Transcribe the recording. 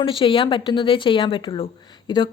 ചെയ്യാൻ പറ്റുന്നതേ ചെയ്യാൻ പറ്റുള്ളൂ. ഇതൊക്കെ.